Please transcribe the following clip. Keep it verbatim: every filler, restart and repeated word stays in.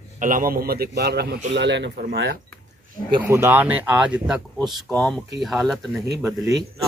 अल्लामा मोहम्मद इकबाल रहमतुल्लाह अलैह ने फरमाया कि खुदा ने आज तक उस कौम की हालत नहीं बदली।